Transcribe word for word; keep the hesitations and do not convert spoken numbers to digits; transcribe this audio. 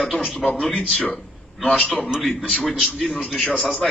О том, чтобы обнулить все. Ну а что обнулить? На сегодняшний день нужно еще осознать.